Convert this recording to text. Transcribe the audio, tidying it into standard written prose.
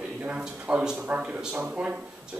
You're going to have to close the bracket at some point. So